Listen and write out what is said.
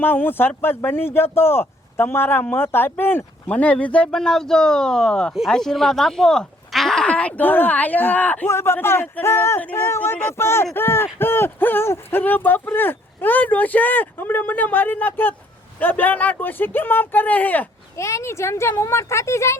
હું સરપંચ બની ગયો તો તમારા મત આપીને મને વિજય બનાવજો, આશીર્વાદ આપો. આ ઘોડો આલ્યો. ઓય બાપા, ઓય બાપા, અરે બાપ રે, એ ડોશી હમણે મને મારી નાખે. એ બેન, આ ડોશી કેમ આમ કરે છે? એની જેમ જેમ ઉંમર થતી જાય.